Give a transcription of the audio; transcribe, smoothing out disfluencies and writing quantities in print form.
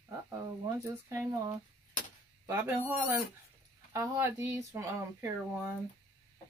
Uh-oh, one just came off. But I've been hauling, I hauled these from Pier 1.